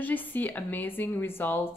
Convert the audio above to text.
J'ai see amazing results.